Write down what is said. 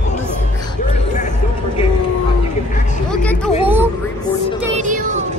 Look at the whole stadium.